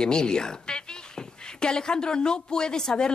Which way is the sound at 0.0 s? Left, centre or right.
Centre.